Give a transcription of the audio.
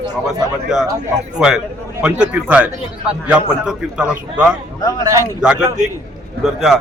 बाबासाहेबांच्या वास्तू आहेत, पंचतीर्थ आहे, या पंचतीर्थाला सुद्धा जागतिक दर्जा.